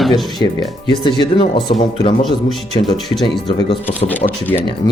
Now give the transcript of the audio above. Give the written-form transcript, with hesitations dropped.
Uwierz w siebie. Jesteś jedyną osobą, która może zmusić cię do ćwiczeń i zdrowego sposobu odżywiania.